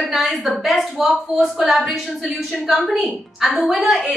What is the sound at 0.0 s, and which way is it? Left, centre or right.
A woman's voice, centre.